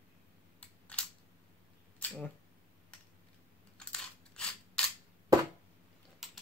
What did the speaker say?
(no speech)